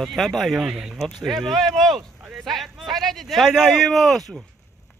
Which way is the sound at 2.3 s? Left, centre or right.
Centre.